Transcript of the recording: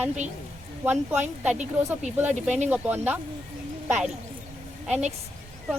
Country, 1.30 crores of people are depending upon the paddy. And next.